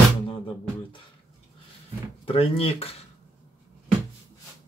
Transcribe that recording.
Что надо будет. Тройник.